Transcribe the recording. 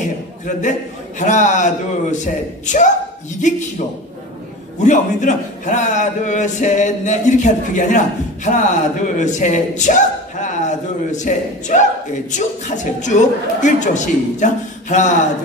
해요. 그런데 하나 둘 셋 쭉 이게 길어. 우리 어머니들은 하나 둘 셋 넷 이렇게 하는 그게 아니라 하나 둘 셋 쭉, 하나 둘 셋 쭉, 예, 쭉 하세요. 쭉. 1조 시작. 하나.